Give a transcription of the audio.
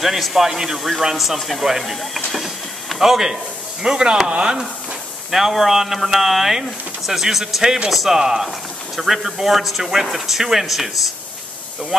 Any spot you need to rerun something, go ahead and do that. Okay, moving on. Now we're on number 9. It says use a table saw to rip your boards to a width of 2 inches. The